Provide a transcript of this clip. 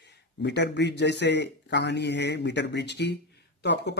Metre bridge जैसे कहानी है मीटर ब्रिज की, तो आपको।